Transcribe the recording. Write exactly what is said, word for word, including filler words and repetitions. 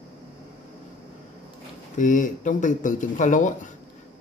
Thì trong từ tứ chứng Fallot.